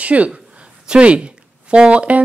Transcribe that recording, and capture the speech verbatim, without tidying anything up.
Two, three, four and.